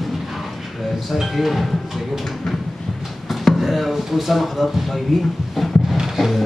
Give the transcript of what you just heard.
مساء الخير، ازيكم؟ وكل سنة وحضراتكم طيبين.